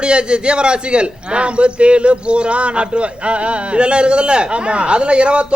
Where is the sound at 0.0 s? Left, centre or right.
Right.